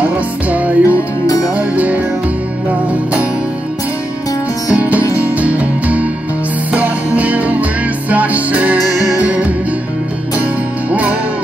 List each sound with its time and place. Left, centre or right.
0.0 s music: centre
0.8 s music: left
1.6 s music: centre
4.7 s music: centre
5.0 s music: left
5.4 s music: centre
10.9 s music: centre